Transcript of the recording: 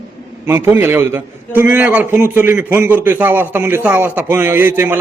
मग फोन गेला काय होता? तुम्ही नाही काल फोन उचलले, मी फोन करतोय 6 वाजता, म्हणजे 6 वाजता फोन यायचंय मला.